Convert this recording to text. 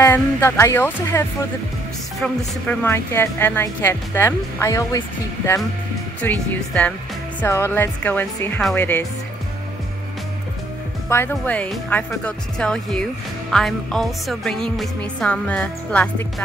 That I also have from the supermarket, and I kept them. I always keep them to reuse them. So let's go and see how it is. By the way, I forgot to tell you, I'm also bringing with me some plastic